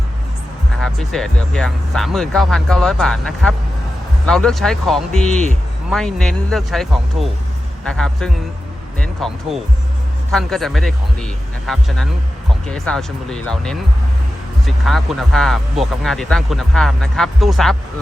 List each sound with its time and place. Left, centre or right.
0.8 s speech: centre
5.3 s a man's voice: left
5.9 s speech: centre